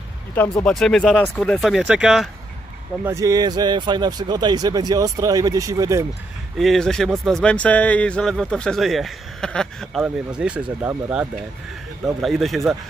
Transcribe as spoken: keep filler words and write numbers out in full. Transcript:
I tam zobaczymy zaraz, kurde, co mnie czeka. Mam nadzieję, że fajna przygoda i że będzie ostro i będzie siwy dym. I że się mocno zmęczę i że ledwo to przeżyję. Ale najważniejsze, że dam radę. Dobra, idę się za...